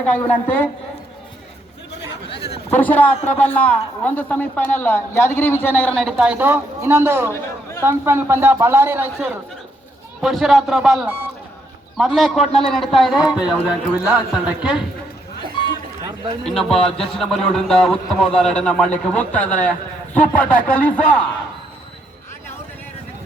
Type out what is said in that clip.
ವಿನಂತಿ. ಪುರುಷರ ಥ್ರೋಬಾಲ್ನ ಒಂದು ಸೆಮಿಫೈನಲ್ ಯಾದಗಿರಿ ವಿಜಯನಗರ ನಡೀತಾ ಇದ್ದು, ಇನ್ನೊಂದು ಸೆಮಿಫೈನಲ್ ಪಂದ್ಯ ಬಳ್ಳಾರಿ ರಾಯಚೂರು ಪುರುಷರ ಥ್ರೋಬಾಲ್ ಮೊದಲೇ ಕೋರ್ಟ್ನಲ್ಲಿ ನಡೀತಾ ಇದೆ. ಮತ್ತೆ ಯಾವುದೇ ಅಂಕವಿಲ್ಲ ತಂಡಕ್ಕೆ. ಇನ್ನೊಬ್ಬ ಜೆರ್ಸಿ ನಂಬರ್ 7ರಿಂದ ಉತ್ತಮವಾದ ರೈಡನ್ನ ಮಾಡ್ಲಿಕ್ಕೆ ಹೋಗ್ತಾ ಇದ್ದಾರೆ. Super tackle is.